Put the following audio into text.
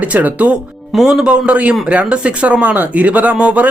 അടിച്ചെടുത്തു. 3 ബൗണ്ടറിയും 2 സിക്സറുമാണ് 20-ാം ഓവറിൽ.